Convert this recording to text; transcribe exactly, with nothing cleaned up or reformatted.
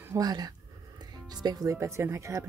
Voilà. J'espère que vous avez passé un agréable